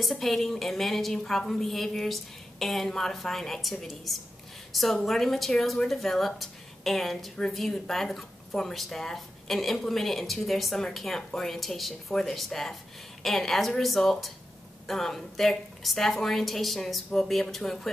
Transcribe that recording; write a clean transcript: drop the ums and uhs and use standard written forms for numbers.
Anticipating and managing problem behaviors and modifying activities. So learning materials were developed and reviewed by the former staff and implemented into their summer camp orientation for their staff. And as a result, their staff orientations will be able to equip